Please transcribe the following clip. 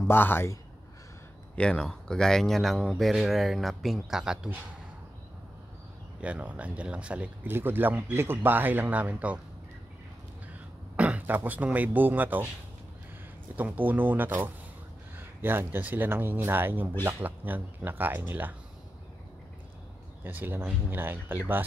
Bahay. Yan o, kagaya niya ng very rare na pink cockatoo. Yan o, nandyan lang sa likod bahay lang namin to. Tapos nung may bunga to, itong puno na to, yan, dyan sila nanginginain yung bulaklak niyan, kinakain nila. Yan sila nanginginain. Palibasa.